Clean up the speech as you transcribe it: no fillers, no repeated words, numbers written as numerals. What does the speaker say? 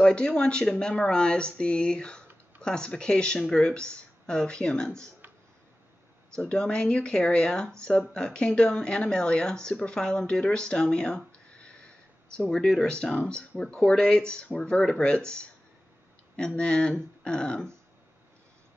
I do want you to memorize the classification groups of humans. So domain Eukarya, kingdom Animalia, superphylum Deuterostomia. So we're deuterostomes, we're chordates, we're vertebrates, and then